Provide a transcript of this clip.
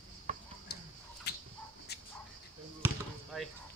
Vai.